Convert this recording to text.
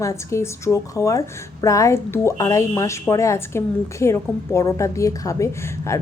আজকে স্ট্রোক হওয়ার প্রায় 2-2.5 মাস পরে আজকে মুখে এরকম পরোটা দিয়ে খাবে। আর।